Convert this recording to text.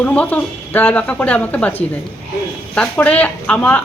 কোনো মতো ডাড়া বাঁকা করে আমাকে বাঁচিয়ে দেয়। তারপরে।